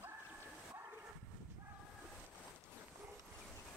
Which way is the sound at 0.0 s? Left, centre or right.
Right.